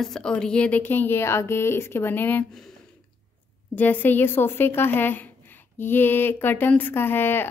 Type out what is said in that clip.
और ये देखें, ये आगे इसके बने हुए हैं, जैसे ये सोफ़े का है, ये कर्टन्स का है।